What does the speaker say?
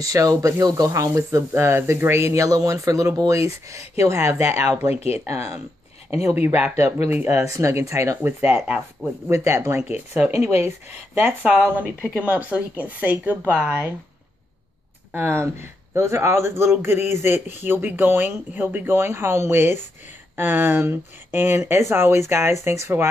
Show, but he'll go home with the gray and yellow one for little boys. He'll have that owl blanket, and he'll be wrapped up really snug and tight up with that blanket. So anyways, that's all. Let me pick him up so he can say goodbye. Those are all the little goodies that he'll be going home with. And as always, guys, thanks for watching.